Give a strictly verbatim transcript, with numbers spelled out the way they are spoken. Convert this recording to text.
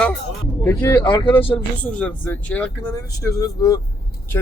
Peki arkadaşlar, bir şey soracağım size. Şey hakkında ne düşünüyorsunuz bu?